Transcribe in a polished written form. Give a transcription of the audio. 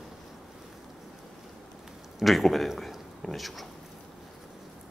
이렇게 꼽아야 되는 거예요. 이런 식으로.